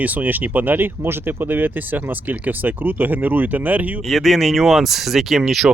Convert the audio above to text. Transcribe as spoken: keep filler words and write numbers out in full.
І сонячні панелі, можете подивитися, наскільки все круто, генерують енергію. Єдиний нюанс, з яким нічого.